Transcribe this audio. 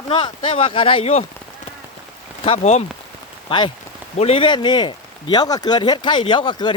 เนาะแต่ว่าก็ได้อยู่ ครับผม ไปบริเวณนี้เดี๋ยวก็เกิดเฮ็ดไข่เดี๋ยวก็เกิด